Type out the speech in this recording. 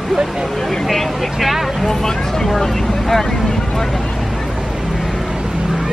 We came 4 months too early.